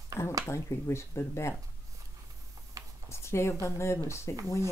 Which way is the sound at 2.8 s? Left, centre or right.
Right.